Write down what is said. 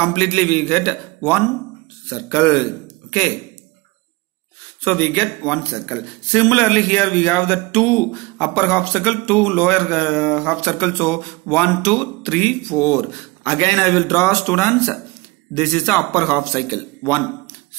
Completely we get one circle. Okay. So we get one circle. Similarly here we have the two upper half circle, two lower half circle. So 1, 2, 3, 4. Again I will draw, students. This is the upper half cycle 1.